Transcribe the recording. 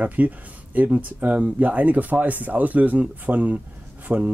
Eben ja eine Gefahr ist das Auslösen von